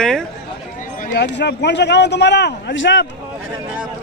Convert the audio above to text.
हाजी साहब कौन सा गाँव है तुम्हारा? हाजी साहब।